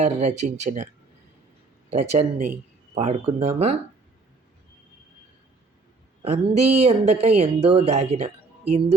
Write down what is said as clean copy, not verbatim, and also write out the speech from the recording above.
రచించిన రచనని పాడుకుందామా? అంది అందక ఎందో దాగిన ఇందు.